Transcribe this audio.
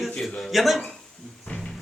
Я навіть.